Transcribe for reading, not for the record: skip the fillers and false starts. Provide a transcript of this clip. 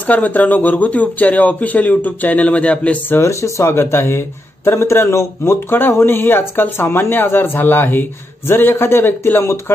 नमस्कार मित्रांनो, घरगुती उपचार या ऑफिशियल यूट्यूब चॅनलमध्ये आपले सहर्ष स्वागत आहे. तर मित्रांनो, मुतखडा होणे ही आजकाल सामान्य आजार झाला आहे. जर एखाद्या व्यक्तीला मुतखडा